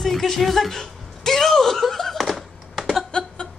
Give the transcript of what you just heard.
Because she was like, Tino!